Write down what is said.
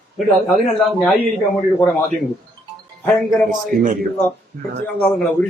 എന്നിട്ട് അതിനെല്ലാം ന്യായീകരിക്കാൻ വേണ്ടിയിട്ട് കുറെ മാധ്യമങ്ങൾ ഭയങ്കരമായ രീതിയിലുള്ള പ്രത്യാഘാതങ്ങൾ. ഒരു